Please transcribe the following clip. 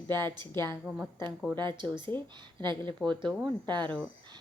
Batch gang మొత్తం కూడా చూసి రగిలిపోతూ ఉంటారు.